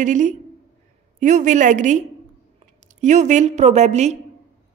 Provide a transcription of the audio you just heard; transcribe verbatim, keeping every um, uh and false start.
You will agree. You will probably.